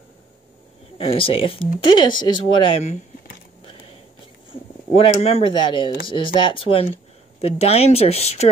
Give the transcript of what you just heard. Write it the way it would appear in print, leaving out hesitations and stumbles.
And say, if this is what I remember that is that's when the dimes are